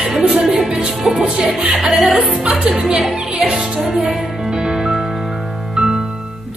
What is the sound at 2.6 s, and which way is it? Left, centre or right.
Speech, right.